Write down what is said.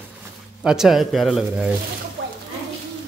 अच्छा है, प्यारा लग रहा है।